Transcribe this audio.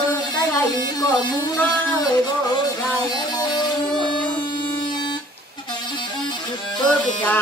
Cái này có mũ nó hơi bố dài.